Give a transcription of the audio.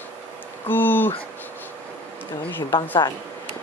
咕，你想放啥？